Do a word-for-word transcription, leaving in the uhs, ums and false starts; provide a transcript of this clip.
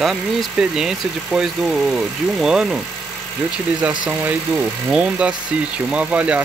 Da minha experiência depois do, de um ano de utilização aí do Honda City, uma avaliação.